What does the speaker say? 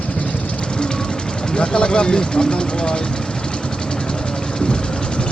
ধাক্কা লাগবে আপনি। সাবধান সবাই।